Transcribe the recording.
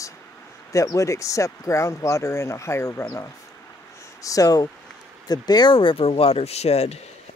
that would accept groundwater in a higher runoff. So the Bear River watershed